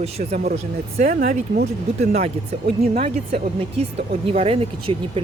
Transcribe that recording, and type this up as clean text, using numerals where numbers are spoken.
Що заморожене, це навіть можуть бути наггетси. Одні наггетси, одне тісто, одні вареники чи одні пельмені.